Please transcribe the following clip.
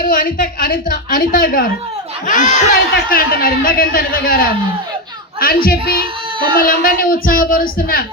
అనిత గారు, ఇప్పుడు అనితక్క అంటున్నారు, ఇందాకంత అనిత గారు అన్నారు అని చెప్పి మమ్మల్ని అందరినీ ఉత్సాహపరుస్తున్న.